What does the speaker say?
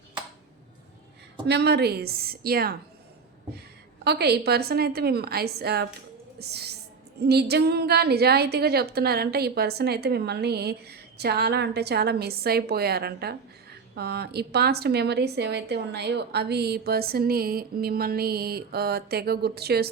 Memories, yeah, okay. ఈ person అయితే నిజంగా నిజాయితీగా చెప్తున్నారంటే ఈ పర్సన్ అయితే మిమ్మల్ని చాలా అంటే చాలా మిస్ అయిపోయారంట. ఈ పాస్ట్ మెమరీస్ ఏవైతే ఉన్నాయో అవి ఈ పర్సన్ని మిమ్మల్ని తెగ గుర్తు చేస్తూ.